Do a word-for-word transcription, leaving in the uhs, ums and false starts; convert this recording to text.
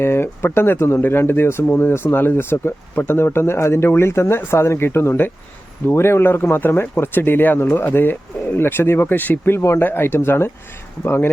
പെട്ടെന്ന് എത്തുന്നുണ്ട്. രണ്ട് ദിവസം, മൂന്ന് ദിവസം, നാല് ദിവസമൊക്കെ പെട്ടെന്ന് പെട്ടെന്ന് അതിന്റെ ഉള്ളിൽ തന്നെ സാധനം കിട്ടുന്നുണ്ട്. ദൂരെ ഉള്ളവർക്ക് മാത്രമേ കുറച്ച് ഡിലേ ആകുന്നുള്ളൂ. അത് ലക്ഷദ്വീപൊക്കെ ഷിപ്പിൽ പോകേണ്ട ഐറ്റംസാണ്. അപ്പോൾ അങ്ങനെ.